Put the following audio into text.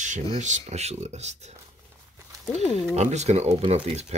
Shimmer Specialist. Ooh. I'm just going to open up these